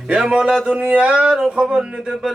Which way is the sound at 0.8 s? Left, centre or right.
Right.